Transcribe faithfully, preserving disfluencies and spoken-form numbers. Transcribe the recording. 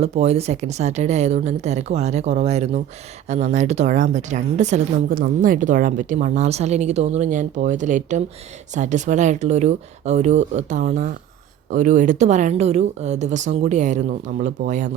പോയത് second Saturday ആയതുകൊണ്ട് തന്നെ തിരക്ക് വളരെ കുറവായിരുന്നു. നന്നായിട്ട് തൊഴാൻ പറ്റി. രണ്ട് സ്ഥലത്തും നമുക്ക് നന്നായിട്ട് തൊഴാൻ പറ്റി. മണ്ണാറശാല എനിക്ക് തോന്നുന്നു ഞാൻ പോയതിൽ ഏറ്റവും സാറ്റിസ്ഫൈഡ് ആയിട്ടുള്ളൊരു ഒരു തവണ, ഒരു എടുത്തു പറയേണ്ട ഒരു ദിവസം കൂടിയായിരുന്നു നമ്മൾ പോയ അന്ന്.